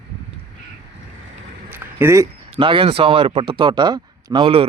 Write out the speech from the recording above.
ఇది నాగేంద్ర స్వామివారి పుట్టతోట, నవులూరు.